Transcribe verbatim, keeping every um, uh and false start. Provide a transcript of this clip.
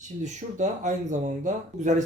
Şimdi şurada aynı zamanda güzel.